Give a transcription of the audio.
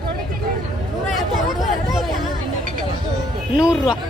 100 ரூபா.